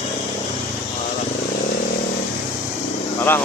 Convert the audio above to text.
Voilà.